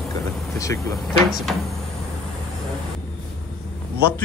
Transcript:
Teşekkürler. Thanks. What do